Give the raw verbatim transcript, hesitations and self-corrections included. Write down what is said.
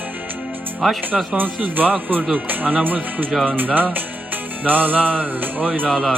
Aşkla sonsuz bağ kurduk anamız kucağında. Dağlar, oy dağlar.